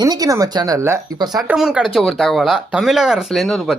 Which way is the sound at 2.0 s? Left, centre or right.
Centre.